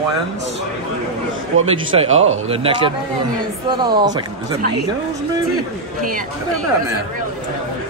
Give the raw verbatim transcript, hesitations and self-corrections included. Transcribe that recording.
Ends. What made you say, oh, the naked... And his little... It's like, is that Migos, maybe? Pant thing. Batman.